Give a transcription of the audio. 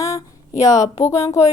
Ya bugün.